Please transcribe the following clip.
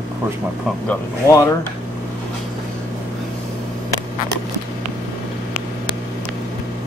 Of course, my pump got in the water.